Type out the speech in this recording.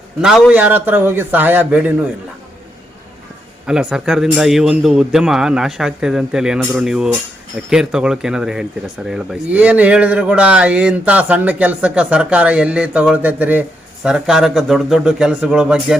ನಾವು ಯಾರ ಹತ್ರ ಹೋಗಿ ಸಹಾಯ ಬೇಡಿನೂ ಇಲ್ಲ. ಅಲ್ಲ, ಸರ್ಕಾರದಿಂದ ಈ ಒಂದು ಉದ್ಯಮ ನಾಶ ಆಗ್ತಾ ಇದೆ ಅಂತೇಳಿ ಏನಾದರೂ ನೀವು ಕೇರ್ ತಗೊಳಕ್ಕೆ ಏನಾದರೂ ಹೇಳ್ತೀರಾ ಸರ್, ಹೇಳ ಬಯಸ್ತೀರಾ? ಏನು ಹೇಳಿದ್ರು ಕೂಡ ಇಂಥ ಸಣ್ಣ ಕೆಲಸಕ್ಕೆ ಸರ್ಕಾರ ಎಲ್ಲಿ ತಗೊಳ್ತೈತೆ ರೀ? ಸರ್ಕಾರಕ್ಕೆ ದೊಡ್ಡ ದೊಡ್ಡ ಕೆಲಸಗಳ ಬಗ್ಗೆ.